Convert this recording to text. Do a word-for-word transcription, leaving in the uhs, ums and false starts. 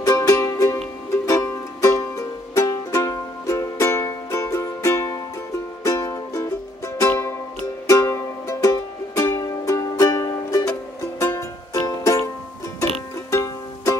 (no speech)